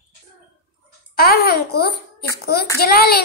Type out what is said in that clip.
अब हमको इसको जला लेना।